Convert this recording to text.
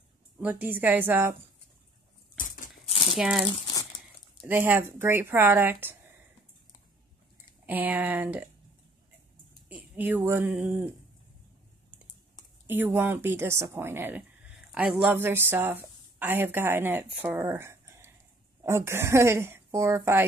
Look these guys up. Again, they have great product, and you won't be disappointed. I love their stuff. I have gotten it for a good 4 or 5